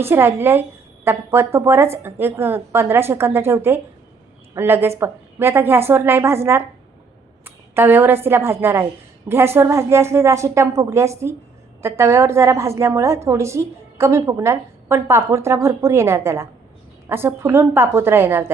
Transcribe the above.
थोडीशी राहिलेली आहे तर तो बरंच एक 15 सेकंद ठेवते आणि लगेच मी आता गॅसवर नाही भाजणार, तव्यावरच तिला भाजणार आहे. गॅसवर भाजली असली तर अशी टम फुगली असती, तर तव्यावर जरा भाजल्यामुळं थोडीशी कमी फुगणार, पण पापुत्रा भरपूर येणार त्याला, असं फुलून पापुत्रा येणार त्याला.